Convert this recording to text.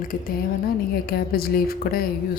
உங்களுக்கு தேவைன்னா நீங்கள் கேபேஜ் லீஃப் கூட யூஸ்.